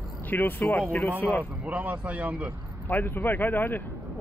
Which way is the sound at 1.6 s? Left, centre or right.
Right.